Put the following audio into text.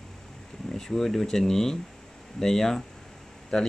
Okay, make sure dia macam ni. Dan yang tali.